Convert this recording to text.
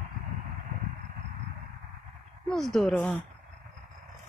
Ну, здорово.